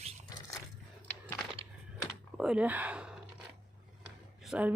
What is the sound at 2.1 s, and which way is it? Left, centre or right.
Computer keyboard, centre.